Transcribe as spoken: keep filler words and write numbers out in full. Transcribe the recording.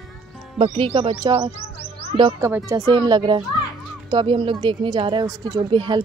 बकरी का बच्चा और डॉग का बच्चा सेम लग रहा है। तो अभी हम लोग देखने जा रहे हैं उसकी जो भी हेल्थ।